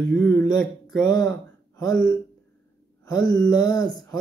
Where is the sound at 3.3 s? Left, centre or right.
Centre.